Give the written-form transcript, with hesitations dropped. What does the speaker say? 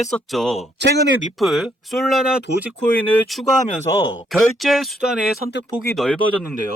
했었죠. 최근에 리플, 솔라나, 도지코인을 추가하면서 결제 수단의 선택폭이 넓어졌는데요.